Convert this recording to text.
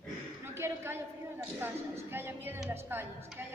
No quiero que haya frío en las casas, que haya miedo en las calles, que haya.